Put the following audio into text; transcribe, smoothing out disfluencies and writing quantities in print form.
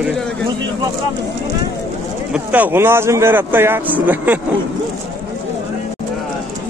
Bitta g'unojin beradi-da yaxshisidan.